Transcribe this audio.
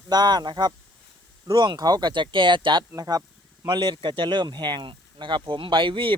ดาห์นะครับ ร่วงเขาก็จะแก่จัดนะครับ เมล็ดก็จะเริ่มแห้งนะครับผมใบวี่